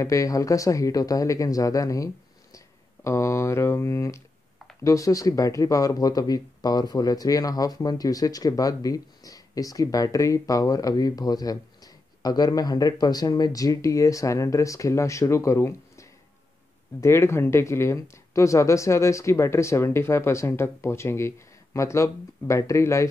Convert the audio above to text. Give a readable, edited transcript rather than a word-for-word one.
पे हल्का सा हीट होता है लेकिन ज़्यादा नहीं। और दोस्तों, इसकी बैटरी पावर बहुत अभी पावरफुल है। 3.5 मंथ यूसेज के बाद भी इसकी बैटरी पावर अभी बहुत है। अगर मैं 100% में GTA San Andreas खेलना शुरू करूँ 1.5 घंटे के लिए तो ज़्यादा से ज़्यादा इसकी बैटरी 75% तक पहुँचेंगी। मतलब बैटरी लाइफ।